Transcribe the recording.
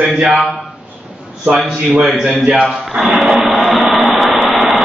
增加，酸性会增加。